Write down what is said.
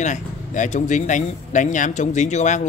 Này, đấy, chống dính, đánh nhám chống dính cho các bác luôn.